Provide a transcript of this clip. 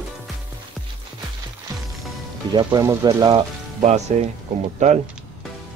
Aquí ya podemos ver la base como tal.